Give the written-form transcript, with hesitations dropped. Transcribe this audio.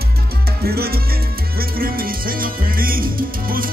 Pero yo que me encuentro en mi sueño feliz.